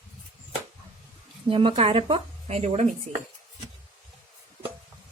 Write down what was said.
നമുക്ക് അരപ്പ് അതിന്റെ കൂടെ മിക്സ് ചെയ്യാം.